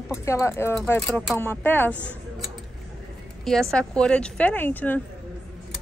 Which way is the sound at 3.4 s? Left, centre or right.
Centre.